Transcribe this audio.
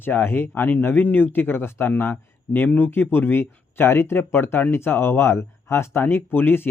आहे आणि नवीन नियुक्ती करत असताना नेमणुकीपूर्वी चारित्र्य पडताळणीचा अहवाल हा स्थानिक पोलीस.